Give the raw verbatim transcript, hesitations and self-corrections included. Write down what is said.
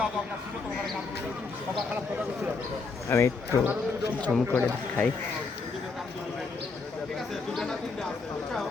আমি একটু জুম করে দেখাই।